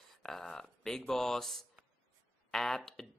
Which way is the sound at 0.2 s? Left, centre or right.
Centre.